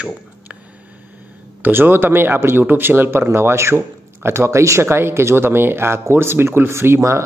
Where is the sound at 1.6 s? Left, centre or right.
Right.